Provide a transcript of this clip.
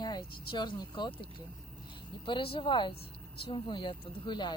Чорні котики і переживають, чому я тут гуляю.